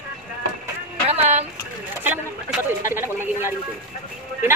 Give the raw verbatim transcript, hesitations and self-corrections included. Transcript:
Tara, ma'am. Alam mo na, ito, hindi natin alam kung ano magiging nangyari dito.